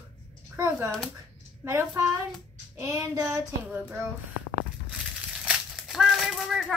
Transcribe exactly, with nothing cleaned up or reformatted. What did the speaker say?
Croagunk, Metapod, and uh, Tangrowth.